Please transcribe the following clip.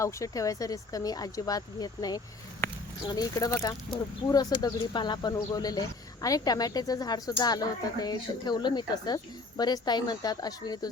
औषध ठेवायचं रिस्क मी अजिबात घेत नाही. आणि इकडं बघा, भरपूर असं दगडी पाला पण उगवलेलं आहे आणि एक टमॅटोचं झाडसुद्धा आलं होतं, ते ठेवलं मी तसंच. बरेच ताई म्हणतात, अश्विनी, तुझं.